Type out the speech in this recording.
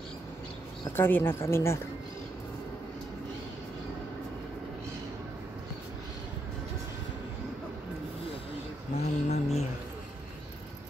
Acá viene a caminar. Mamma mía.